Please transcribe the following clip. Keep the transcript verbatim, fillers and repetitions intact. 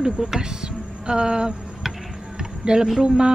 Di kulkas uh, dalam rumah.